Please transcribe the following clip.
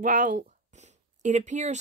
Well, it appears